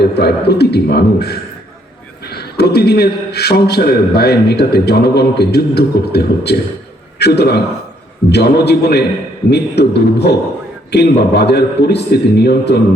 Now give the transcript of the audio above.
প্রায় প্রতিটি মানুষ। প্রতিদিনের সংসারের ব্যয় মেটাতে জনগণকে যুদ্ধ করতে হচ্ছে। সুতরাং জনজীবনে নিত্য দুর্ভোগ কিংবা বাজার পরিস্থিতি নিয়ন্ত্রণ।